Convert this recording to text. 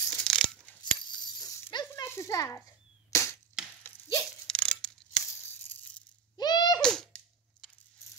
Do some exercise. Yeah. Yeah.